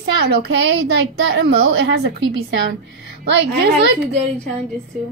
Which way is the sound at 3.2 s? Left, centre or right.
Right.